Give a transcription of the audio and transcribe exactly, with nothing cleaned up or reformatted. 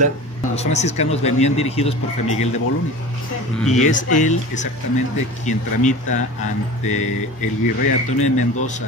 Los franciscanos venían dirigidos por Fray Miguel de Bolonia. Y es él exactamente quien tramita ante el virrey Antonio de Mendoza.